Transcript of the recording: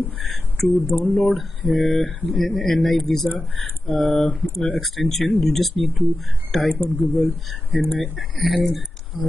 To download NIVisa extension, you just need to type on Google NIVisa.